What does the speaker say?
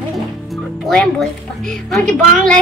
Poem বলতে পারি, আমাকে বাংলায়।